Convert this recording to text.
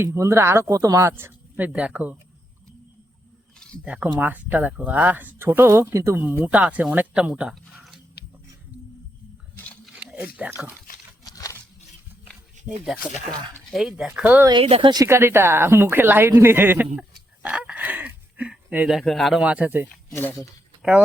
বন্ধুরা আরো কত মাছ, এই দেখো, দেখো মাছটা দেখো, ছোট কিন্তু মোটা আছে, অনেকটা মোটা। এই দেখো, এই দেখো, দেখো, এই দেখো, এই দেখো শিকারিটা মুখে লাইট নিয়ে। এই দেখো আরো মাছ আছে, এই দেখো।